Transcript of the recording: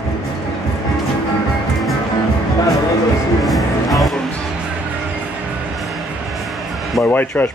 I love those albums. My white trash.